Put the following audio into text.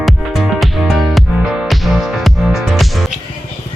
(no speech)